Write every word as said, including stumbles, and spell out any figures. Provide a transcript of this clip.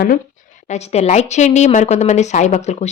నచ్చితే లైక్ చేయండి, మరికొంతమంది సాయి భక్తులకు.